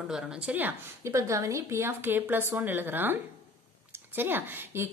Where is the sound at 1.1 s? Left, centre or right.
Right.